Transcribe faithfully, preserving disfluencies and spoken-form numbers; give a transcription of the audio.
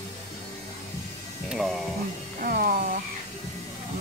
Aw. Aw.